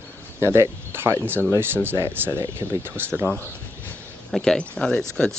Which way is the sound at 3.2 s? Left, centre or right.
Left.